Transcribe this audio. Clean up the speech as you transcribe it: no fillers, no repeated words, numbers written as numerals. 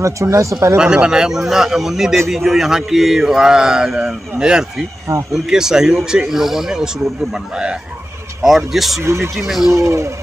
चुनने से पहले बनाया। मुन्नी देवी जो यहाँ की मेयर थी, हाँ। उनके सहयोग से इन लोगों ने उस रोड को बनवाया है। और जिस यूनिटी में वो